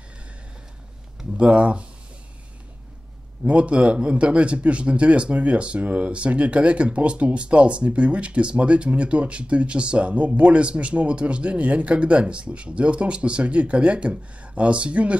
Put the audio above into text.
Да. Ну вот в интернете пишут интересную версию. Сергей Карякин просто устал с непривычки смотреть в монитор 4 часа. Но более смешного утверждения я никогда не слышал. Дело в том, что Сергей Карякин с юных